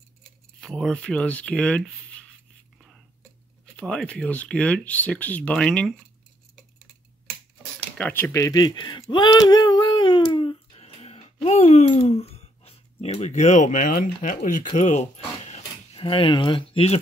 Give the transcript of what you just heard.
4 feels good. 5 feels good. 6 is binding. Gotcha, baby. Woo, woo, woo. Woo. Here we go, man. That was cool. I don't know. These are